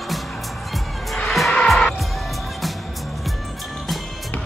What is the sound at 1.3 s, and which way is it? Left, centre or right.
Music, centre.